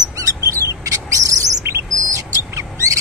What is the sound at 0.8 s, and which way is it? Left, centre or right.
Bird, right.